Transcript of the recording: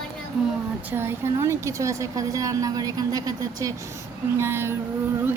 ও আচ্ছা, এখানে অনেক কিছু আছে। খাদিজা রান্নাঘর। এখানে দেখা যাচ্ছে।